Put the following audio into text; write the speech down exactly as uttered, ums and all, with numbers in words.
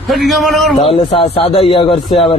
তাহলে সাদা ইয়া করছে আবার।